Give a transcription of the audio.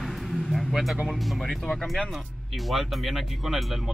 ¿Se dan cuenta cómo el numerito va cambiando? Igual también aquí con el del motor.